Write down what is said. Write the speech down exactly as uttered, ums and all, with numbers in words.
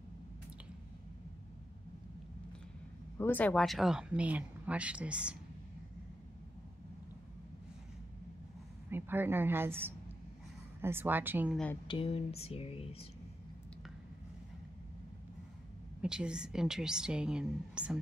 What was I watching? Oh man, watch this. My partner has us watching the Dune series, which is interesting and sometimes.